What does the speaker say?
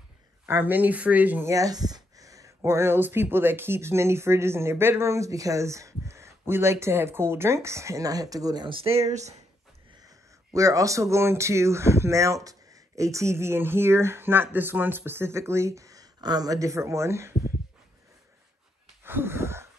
Our mini fridge, and yes, we're one of those people that keeps mini fridges in their bedrooms because we like to have cold drinks and not have to go downstairs. We're also going to mount a TV in here. Not this one specifically, a different one.